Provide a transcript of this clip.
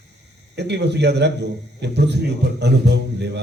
એટલી વસ્તુ યાદ રાખજો કે પૃથ્વી ઉપર અનુભવ લેવા.